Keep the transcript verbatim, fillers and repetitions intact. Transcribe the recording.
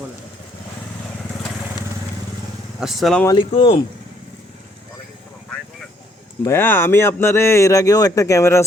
আসসালামু আলাইকুম ভাইয়া, আমি আপনারে এর আগেও একটা ক্যামেরা।